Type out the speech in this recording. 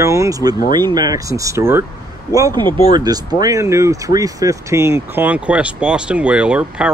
Jones with MarineMax and Stuart. Welcome aboard this brand new 315 Conquest Boston Whaler powered